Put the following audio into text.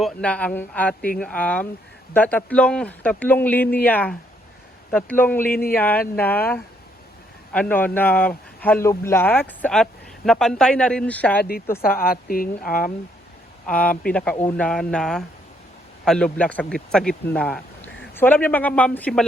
Na ang ating tatlong linya na ano na hollow blocks at napantay na rin siya dito sa ating pinakauna na hollow blocks sa gitna. So alam niyo, mga mamsi,